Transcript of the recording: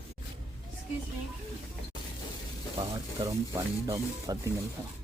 பாத்திரம் பண்டம் பார்த்தீங்களா?